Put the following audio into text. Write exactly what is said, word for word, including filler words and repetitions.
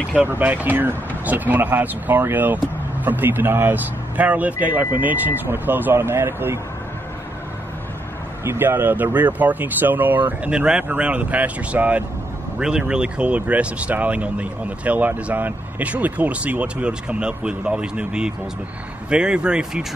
Cover back here, so if you want to hide some cargo from peeping eyes. Power lift gate, like we mentioned, it's going to close automatically. You've got uh, the rear parking sonar, and then wrapping around to the passenger side, really, really cool aggressive styling on the on the tail light design. It's really cool to see what Toyota's coming up with with all these new vehicles, but very, very future.